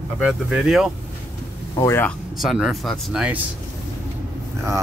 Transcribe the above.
About the video. Oh yeah, sunroof, that's nice.